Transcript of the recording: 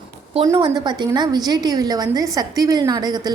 பொண்ணு வந்து பார்த்திங்கன்னா விஜய் டிவியில் வந்து சக்திவேல் நாடகத்தில்.